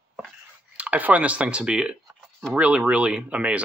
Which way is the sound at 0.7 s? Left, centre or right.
Right.